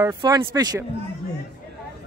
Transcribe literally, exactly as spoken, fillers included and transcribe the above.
Fun special.